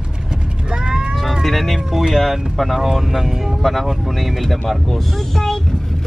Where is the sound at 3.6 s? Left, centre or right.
Centre.